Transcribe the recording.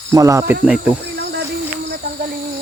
Malapit na ito. Okay lang, daddy, hindi mo natanggalin.